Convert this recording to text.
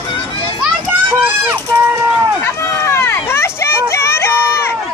Come on! Push it, Jaden!